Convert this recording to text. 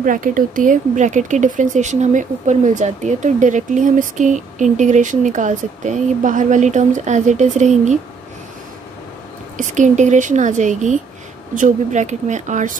Bracket होती है, bracket की डिफ्रेंसिएशन हमें ऊपर मिल जाती है, तो डायरेक्टली हम इसकी इंटीग्रेशन निकाल सकते हैं। ये बाहर वाली terms as it is रहेंगी, इसकी इंटीग्रेशन आ जाएगी जो भी ब्रैकेट में आर।